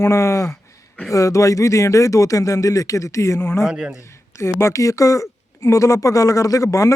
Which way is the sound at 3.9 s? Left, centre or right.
Left.